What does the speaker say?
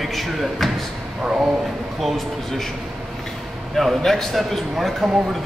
Make sure that these are all in the closed position. Now the next step is we want to come over to